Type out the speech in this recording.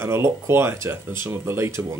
and a lot quieter than some of the later ones.